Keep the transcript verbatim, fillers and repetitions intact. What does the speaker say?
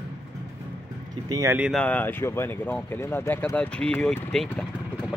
Que tem ali na Giovanni Gronchi, ali na década de oitenta. Fui comprar.